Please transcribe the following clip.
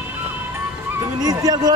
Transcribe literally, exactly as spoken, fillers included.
তুমি নিচ দিয়া।